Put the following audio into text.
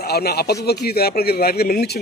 না, আপাতত কি আপনাকে রায়টাকে মেনে নিচ্ছেন?